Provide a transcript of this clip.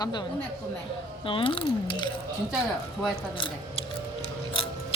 깜짝 놀랐네. 꿈에 꿈에. 진짜 좋아했다던데.